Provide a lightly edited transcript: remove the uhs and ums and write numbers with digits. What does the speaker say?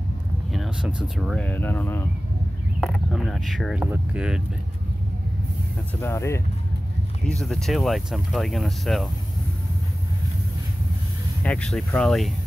You know, since it's red, I don't know. I'm not sure it'd look good, but that's about it. These are the taillights I'm probably gonna sell. Actually, probably.